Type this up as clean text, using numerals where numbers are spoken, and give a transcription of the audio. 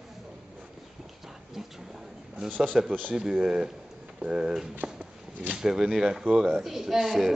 Non so se è possibile intervenire ancora. Sì.